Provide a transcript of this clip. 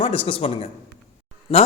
Discuss பண்ணுங்கள். நான்.